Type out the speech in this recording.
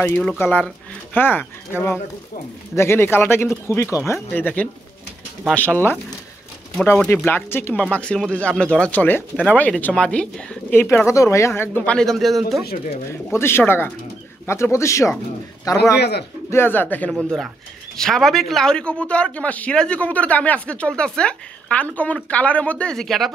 Yellow colour, হ্যাঁ, এবং দেখেন এই কালারটা কিন্তু খুবই কম। হ্যাঁ, এই দেখেন মার্শাল্লাহ, মোটামুটি ব্ল্যাক চেক কিংবা মাক্সির মধ্যে আপনি ধরা চলে, তাই না ভাই? এটা হচ্ছে মাদি। এই পেয়ারা কত ভাইয়া? একদম পানির দাম দিয়ে দেন তো। 2500 টাকা, মাত্র 2500। তারপর 2000। দেখেন বন্ধুরা, স্বাভাবিক লাহোরি কবুতর কিংবা সিরাজি কবুতরের দামে আজকে চলতেছে আনকমন কালারের মধ্যে, এই যে গেটআপ।